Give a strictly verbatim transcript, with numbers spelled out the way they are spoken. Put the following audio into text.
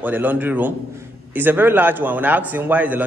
or the laundry room. It's a very large one. When I asked him why is the laundry